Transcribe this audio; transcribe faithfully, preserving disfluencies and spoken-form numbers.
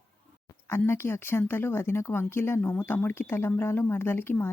అన్నకి అక్షంతలు, వదినకు వంకిళ్ళ నోము, తమ్ముడికి తలంబ్రాలు, మరదలికి.